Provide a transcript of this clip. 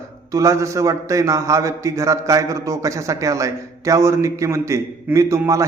तुला जसं वाटतंय ना हा व्यक्ती घरात काय करतो, कशासाठी आलाय? त्यावर निक्की म्हणते, मी तुम्हाला.